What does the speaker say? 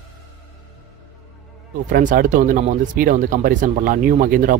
So friends, அடுத்து வந்து நம்ம வந்து ஸ்பீடை வந்து கம்பேரிசன் பண்ணலாம். நியூ மகேந்திரா.